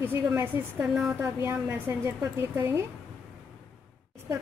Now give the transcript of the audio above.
किसी को मैसेज करना हो तो आप यहाँ मैसेंजर पर क्लिक करेंगे। इस पर।